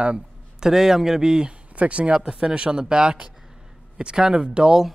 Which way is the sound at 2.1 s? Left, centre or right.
Centre.